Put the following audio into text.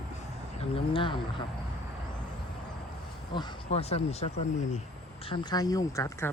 อันงามๆนะครับ โอ้พอซ้ำนี่สักก้อนมือนี่ขั้นค่ายยุ่งกัดครับ